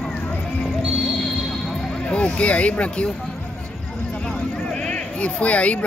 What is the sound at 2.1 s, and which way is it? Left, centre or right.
Speech, left.